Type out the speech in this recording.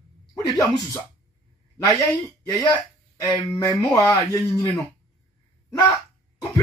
Mo de bi a mo susua na yɛn yɛyɛ mmɛmoa a yɛnyinyini no na.